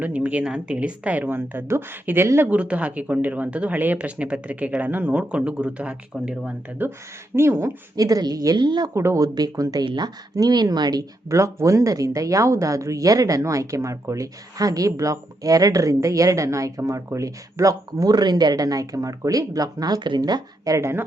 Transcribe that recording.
ನಿಮಗೆ ನಾನು ತಿಳಿಸ್ತಾ ಇರುವಂಥದ್ದು. ಇದೆಲ್ಲ ಗುರುತು ಹಾಕಿಕೊಂಡಿರುವಂಥದ್ದು ಹಳೆಯ ಪ್ರಶ್ನೆ ಪತ್ರಿಕೆಗಳನ್ನು ನೋಡಿಕೊಂಡು ಗುರುತು ಹಾಕಿಕೊಂಡಿರುವಂಥದ್ದು. ನೀವು ಇದರಲ್ಲಿ ಎಲ್ಲ ಕೂಡ ಓದಬೇಕು ಅಂತ ಇಲ್ಲ. ನೀವೇನು ಮಾಡಿ, ಬ್ಲಾಕ್ 1ರಿಂದ ಯಾವುದಾದ್ರೂ ಎರಡನ್ನು ಆಯ್ಕೆ ಮಾಡಿಕೊಳ್ಳಿ. ಹಾಗೆ ಬ್ಲಾಕ್ 2ರಿಂದ ಎರಡನ್ನು ಆಯ್ಕೆ ಮಾಡಿಕೊಳ್ಳಿ, ಬ್ಲಾಕ್ 3ರಿಂದ ಎರಡನ್ನು ಆಯ್ಕೆ ಮಾಡಿಕೊಳ್ಳಿ, ಬ್ಲಾಕ್ 4ರಿಂದ ಎರಡನ್ನು.